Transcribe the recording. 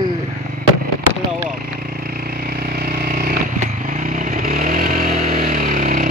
چڑھاؤ آپ۔